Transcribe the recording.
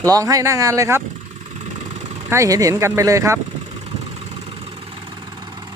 ลองให้หน้างานเลยครับ ให้เห็นเห็นกันไปเลยครับ